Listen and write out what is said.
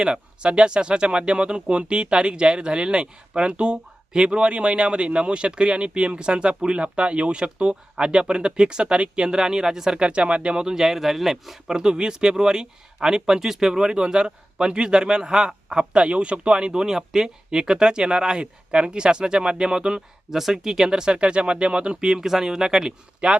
येणार. सध्या शासनाच्या माध्यमातून कोणतीही तारीख जाहीर झालेली नाही, परंतु फेब्रुवारी महिन्यामध्ये नमो शेतकरी आणि PM किसानचा पुढील हप्ता येऊ शकतो. अद्यापर्यंत फिक्स तारीख केंद्र आणि राज्य सरकारच्या माध्यमातून जाहीर झालेली नाही, परंतु 20 फेब्रुवारी आणि 25 फेब्रुवारी 2025 दरम्यान हा हप्ता येऊ शकतो आणि दोन्ही हप्ते एकत्रच येणार आहेत. कारण की शासनाच्या माध्यमातून, जसं की केंद्र सरकारच्या माध्यमातून PM किसान योजना काढली, त्याच.